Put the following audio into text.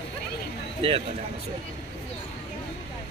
ते येताले हांगासर.